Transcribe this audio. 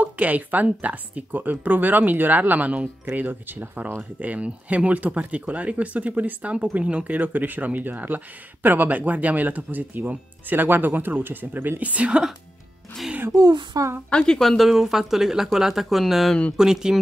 Ok, fantastico. Proverò a migliorarla, ma non credo che ce la farò. È molto particolare questo tipo di stampo, quindi non credo che riuscirò a migliorarla. Però vabbè, guardiamo il lato positivo. Se la guardo contro luce è sempre bellissima. Uffa! Anche quando avevo fatto la colata con i team.